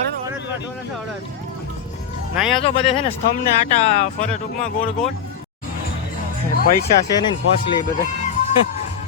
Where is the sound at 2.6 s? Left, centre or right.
Left.